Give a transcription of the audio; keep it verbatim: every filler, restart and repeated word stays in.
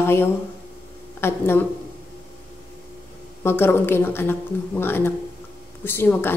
Kayo at na magkaroon kayo ng anak, no? Mga anak. Gusto niyo magka